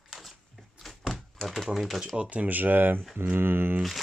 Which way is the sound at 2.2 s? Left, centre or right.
Right.